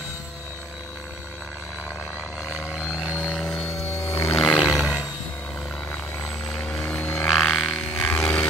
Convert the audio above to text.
(no speech)